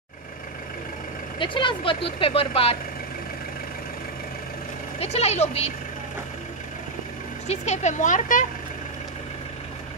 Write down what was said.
De ce l-ați bătut pe bărbat? De ce l-ai lovit? Știți că e pe moarte?